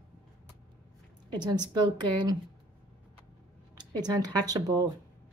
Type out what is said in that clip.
It's unspoken. It's untouchable.